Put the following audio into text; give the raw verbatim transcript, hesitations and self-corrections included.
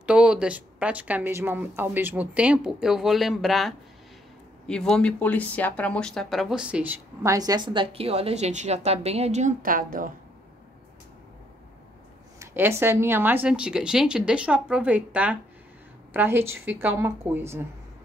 Todas praticamente ao mesmo tempo, eu vou lembrar e vou me policiar para mostrar para vocês. Mas essa daqui, olha, gente, já tá bem adiantada, ó. Essa é a minha mais antiga. Gente, deixa eu aproveitar para retificar uma coisa.